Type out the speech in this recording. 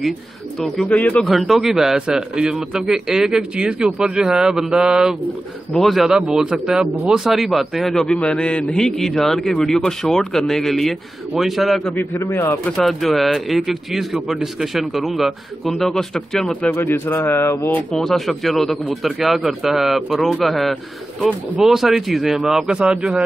तो क्योंकि ये तो घंटों की बहस है, ये मतलब कि एक एक चीज़ के ऊपर जो है बंदा बहुत ज़्यादा बोल सकता है। बहुत सारी बातें हैं जो अभी मैंने नहीं की जान के वीडियो को शॉर्ट करने के लिए, वो इंशाल्लाह कभी फिर मैं आपके साथ जो है एक एक चीज़ के ऊपर डिस्कशन करूंगा। कुंदों का स्ट्रक्चर मतलब कि जिस तरह है वो कौन सा स्ट्रक्चर होता है, कबूतर क्या करता है, परों का है, तो बहुत सारी चीज़ें हैं। मैं आपके साथ जो है।